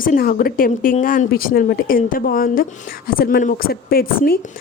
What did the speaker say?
నాకు కూడా టెంప్టింగ్గా అనిపించింది అనమాట. ఎంత బాగుందో అసలు. మనం ఒకసారి పెట్స్ని.